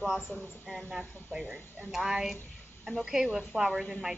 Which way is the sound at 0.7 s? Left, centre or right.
Centre.